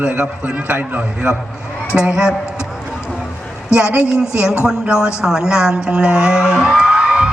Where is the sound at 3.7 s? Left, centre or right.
Centre.